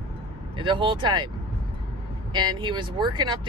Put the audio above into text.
The whole time. And he was working up